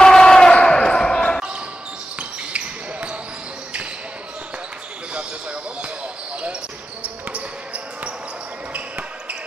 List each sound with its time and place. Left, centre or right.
0.0 s basketball bounce: centre
2.1 s basketball bounce: right
5.1 s basketball bounce: right
7.0 s basketball bounce: right